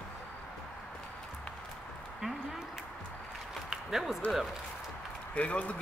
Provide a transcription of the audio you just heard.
That was good. Here goes the